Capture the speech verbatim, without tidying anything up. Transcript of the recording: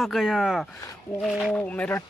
गया। ओ मेरा।